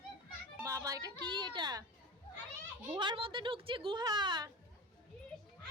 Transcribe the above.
বাবা, এটা কি? এটা গুহার মধ্যে ঢুকছি, গুহা।